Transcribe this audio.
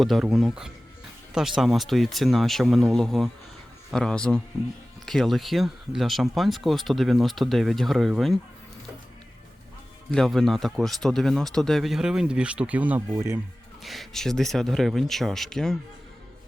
Подарунок. Та ж сама стоїть ціна, що минулого разу. Келихи для шампанського 199 гривень. Для вина також 199 гривень, дві штуки в наборі. 60 гривень чашки.